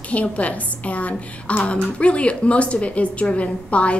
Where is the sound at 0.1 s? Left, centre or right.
Left.